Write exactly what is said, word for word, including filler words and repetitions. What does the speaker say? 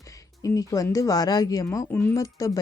இன்றைக்கி வந்து வாராகி அம்மா உன்மத்த.